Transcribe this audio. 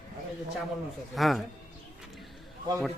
এই যে চামড় লুজ আছে। হ্যাঁ। কোয়ালিটি।